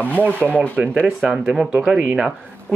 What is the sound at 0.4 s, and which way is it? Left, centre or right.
Speech, right.